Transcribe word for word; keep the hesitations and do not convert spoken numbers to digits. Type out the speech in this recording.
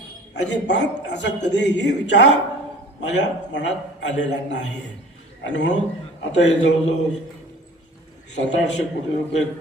अजिबात असा कधीही विचार माझ्या मनात आलेला नाही. आणि म्हणून आता हे जवळजवळ सात आठशे कोटी रुपये.